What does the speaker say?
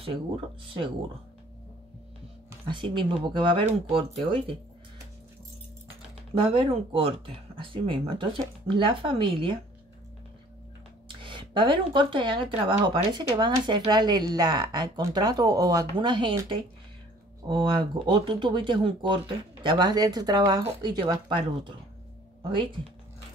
Seguro, seguro. Así mismo, porque va a haber un corte, ¿oíste? Va a haber un corte, así mismo. Entonces, la familia, va a haber un corte allá en el trabajo. Parece que van a cerrarle el contrato o alguna gente o algo. O tú tuviste un corte, te vas de este trabajo y te vas para el otro. ¿Oíste?